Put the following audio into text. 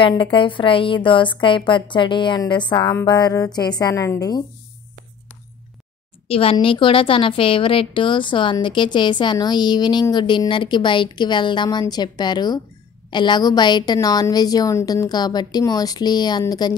బెండకాయ ఫ్రై, దోసకాయ పచ్చడి అండ్ సాంబారు చేశానండి. ఇవన్నీ కూడా తన ఫేవరెట్, సో అందుకే చేశాను. ఈవినింగ్ డిన్నర్కి బయటికి వెళ్దామని చెప్పారు. ఎలాగో బయట నాన్ వెజ్ ఉంటుంది కాబట్టి మోస్ట్లీ అందుకని.